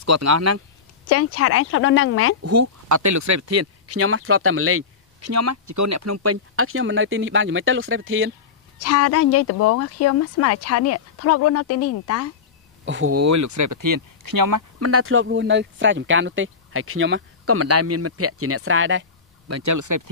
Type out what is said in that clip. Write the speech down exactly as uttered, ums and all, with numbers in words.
ស្គាល់ទាំងអស់ហ្នឹង។ ចឹងឆាតឯងធ្លាប់ដល់ហ្នឹងមែន? អូអត់ទេលោកស្រីប្រធានខ្ញុំធ្លាប់តែមកលេងខ្ញុំជាកូនអ្នកភ្នំពេញឲ្យខ្ញុំមកនៅទីនេះបានយ៉ាងម៉េចទៅលោកស្រីប្រធាន? ឆាតដែរនិយាយដំបងខ្ញុំស្មានតែឆាតនេះធ្លាប់រស់នៅទីនេះតា។ អូយលោកស្រីប្រធានខ្ញុំមិនដែលធ្លាប់រស់នៅស្រែចម្ការនោះទេហើយខ្ញុំក៏មិនដែលមានមិត្តភក្តិជាអ្នកស្រែដែរបើអញ្ចឹងលោកស្រីប្រធាន។